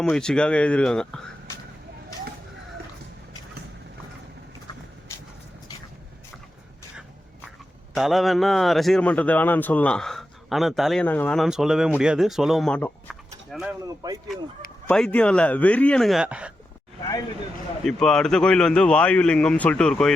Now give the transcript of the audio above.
முயற்சிக்காக எழுதியிருக்காங்க. தலை வேணா ரசிகர் மன்றத்தை வேணான்னு சொல்லலாம், ஆனால் தலையை நாங்கள் வேணான்னு சொல்லவே முடியாது, சொல்லவும் மாட்டோம். ஏன்னா இவனுங்க பைத்தியம். பைத்தியம் இல்லை, வெறியனுங்க. இப்போ அடுத்த கோயில் வந்து வாயுலிங்கம்னு சொல்லிட்டு ஒரு கோயில்.